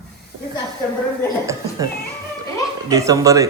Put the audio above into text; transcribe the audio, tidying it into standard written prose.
September. December.